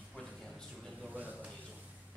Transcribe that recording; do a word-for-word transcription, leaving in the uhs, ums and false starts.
Where the cameras do, then go right up on these.